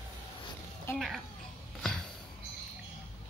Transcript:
Enak.